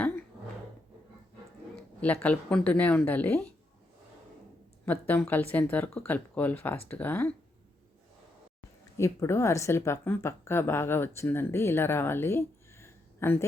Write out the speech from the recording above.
ఇలా కలుపుకుంటూనే ఉండాలి. మొత్తం కలిసేంత వరకు కలుపుకోవాలి ఫాస్ట్గా. ఇప్పుడు అరిసెల పాకం పక్కా బాగా వచ్చిందండి. ఇలా రావాలి అంతే.